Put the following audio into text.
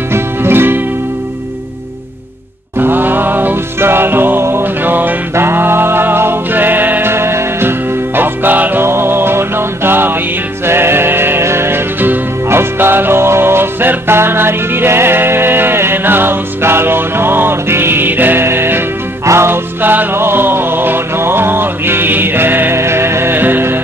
Auskalo non dauden, auskalo non dabiltzen, auskalo zertan ari diren, auskalo nor diren, auskalo nor diren.